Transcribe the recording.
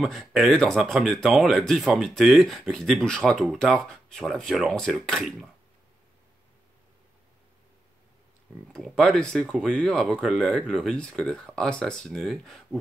est, dans un premier temps, la difformité, mais qui débouchera tôt ou tard sur la violence et le crime. Nous ne pouvons pas laisser courir à vos collègues le risque d'être assassinés ou